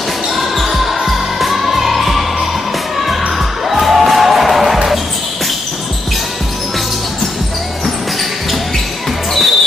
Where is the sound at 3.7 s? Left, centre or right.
Centre.